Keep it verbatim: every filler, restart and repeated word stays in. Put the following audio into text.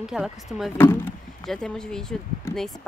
Que ela costuma vir. Já temos vídeo nesse